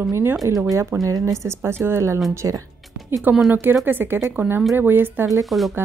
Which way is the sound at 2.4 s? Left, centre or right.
Right.